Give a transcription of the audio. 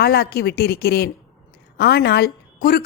ஆளாக்கி விட்டிருக்கிறேன். ஆனால் குறுக்கு.